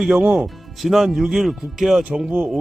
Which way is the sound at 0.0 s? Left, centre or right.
Centre.